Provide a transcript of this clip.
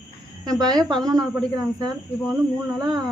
என் பையன் 11வது படிக்கிறாங்க சார். இப்போ வந்து 3 நாளாக.